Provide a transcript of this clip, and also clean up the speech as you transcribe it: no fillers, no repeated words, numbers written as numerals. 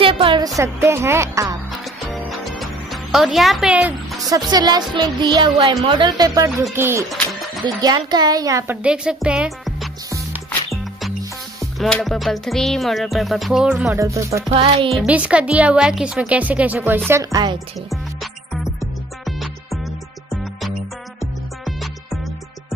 पढ़ सकते हैं आप। और यहाँ पे सबसे लास्ट में दिया हुआ है मॉडल पेपर जो कि विज्ञान का है। यहाँ पर देख सकते हैं model paper 3, model paper 4, model paper 5, 20 का दिया हुआ है कि इसमें कैसे कैसे क्वेश्चन आए थे।